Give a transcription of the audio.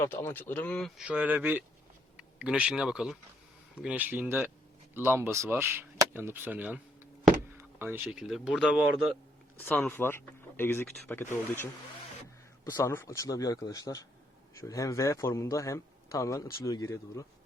Tarafta anlatacaklarım, şöyle bir güneşliğine bakalım. Güneşliğinde lambası var. Yanıp sönen. Aynı şekilde. Burada bu arada sunroof var. Executive paketi olduğu için. Bu sunroof açılabiliyor arkadaşlar. Şöyle hem V formunda hem tamamen açılıyor geriye doğru.